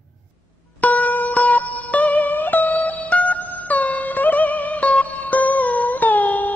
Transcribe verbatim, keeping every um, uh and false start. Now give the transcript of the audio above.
(no speech)